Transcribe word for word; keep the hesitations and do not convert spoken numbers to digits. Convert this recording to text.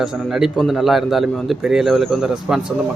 நடிப்பு வந்து நல்லா இருந்தாலுமே வந்து பெரிய லெவலுக்கு வந்து ரெஸ்பான்ஸ் வந்து.